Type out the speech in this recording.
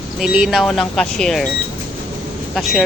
Nilinaw ng cashier. Cashier.